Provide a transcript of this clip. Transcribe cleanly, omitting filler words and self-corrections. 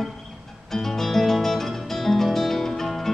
(no speech)